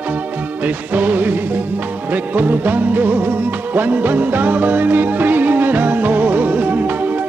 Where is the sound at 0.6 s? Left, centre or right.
Right.